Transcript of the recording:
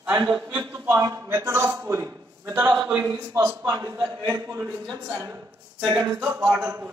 And the fifth point, method of cooling. Method of cooling is, first point is the air cooled engines and second is the water cooled.